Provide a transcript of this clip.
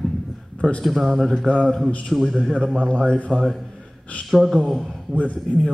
First, give honor to God, who's truly the head of my life. I struggle with any